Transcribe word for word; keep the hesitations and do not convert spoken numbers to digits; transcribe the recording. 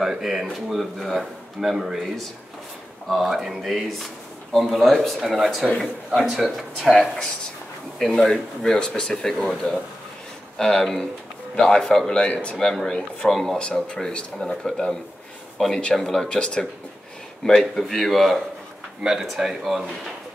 In all of the memories are in these envelopes, and then I took I took text in no real specific order um, that I felt related to memory from Marcel Proust, and then I put them on each envelope just to make the viewer meditate on.